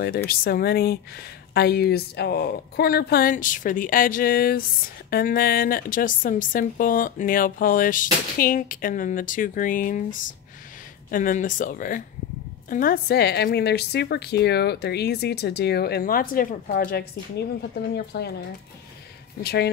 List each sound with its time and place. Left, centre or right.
0.3 s a woman's voice: left
19.4 s a woman's voice: left